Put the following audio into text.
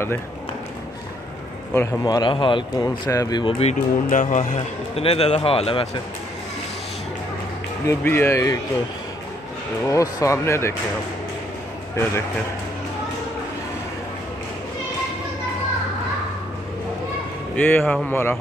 दें। और हमारा हाल कौन सा है अभी वो भी ढूंढ रहा है। इतने ज़्यादा हाल है वैसे। ये भी है एक, वो सामने देखें आप, ये देखें, ये है हमारा।